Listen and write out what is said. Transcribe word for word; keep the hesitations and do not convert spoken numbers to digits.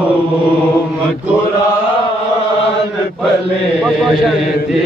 कुरान पले।